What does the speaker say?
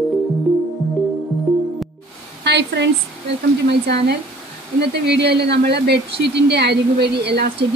Hi friends, welcome to my channel. ഇന്നത്തെ വീഡിയോയിൽ നമ്മൾ ബെഡ്ഷീറ്റിന്റെ അരികു വഴി എലാസ്റ്റിക്.